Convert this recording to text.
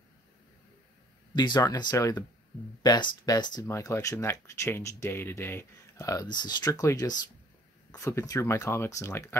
These aren't necessarily the best in my collection. That could change day to day. This is strictly just flipping through my comics and like,